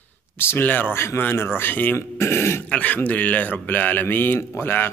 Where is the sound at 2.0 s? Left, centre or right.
Left.